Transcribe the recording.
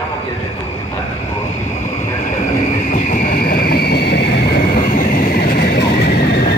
Viaggiatori a disporsi.